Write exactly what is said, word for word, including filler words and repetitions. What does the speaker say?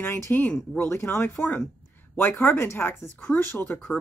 nineteen World Economic Forum. Why carbon tax is crucial to curb.